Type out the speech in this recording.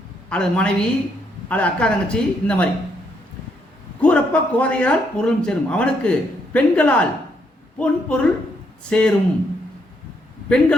அல்லது மனைவி அல்லது அக்கா தங்கச்சி, இந்த மாதிரி. கூரப்ப கோதையால் பொருளும் சேரும். அவனுக்கு பெண்களால் பொன் பொருள் சேரும். பெண்கள்.